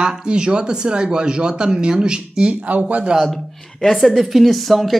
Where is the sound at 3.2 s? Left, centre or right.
Centre.